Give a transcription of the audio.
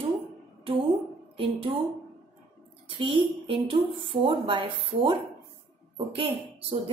2 into 3 into 4 by 4. Okay, so